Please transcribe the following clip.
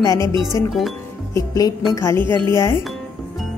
मैंने बेसन को एक प्लेट में खाली कर लिया है।